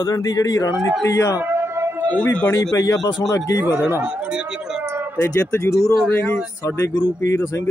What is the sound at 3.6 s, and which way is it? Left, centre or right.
Speech, right.